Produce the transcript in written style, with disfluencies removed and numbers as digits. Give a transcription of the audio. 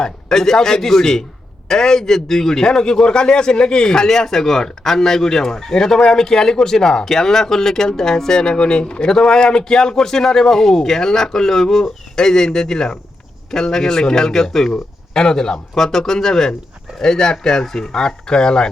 এই যে এক গুড়ি, এই যে দুই গুড়ি। হ্যাঁ, কি ঘর খালি আছেন নাকি? খালি আছে ঘর, আর নাই গুড়ি আমার। এটা তো ভাই আমি খেয়ালই করছি না। খেয়াল না করলে খেলতে আছে না কোনি। এটা তো ভাই আমি খেয়াল করছি না রে বাবু। খেয়াল না করলে হইব। এই যে ইন্দে দিলাম, খেয়াল না খেলে খেয়াল করতে হইব। কেন দিলাম? কতক্ষণ যাবেন? এই যে আটকে আলছি। আটকা এলাইন।